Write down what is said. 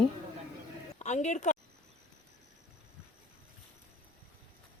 ಹಂಗೆ ಹಿಡ್ಕೊ.